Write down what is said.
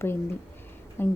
అయిపోయింది.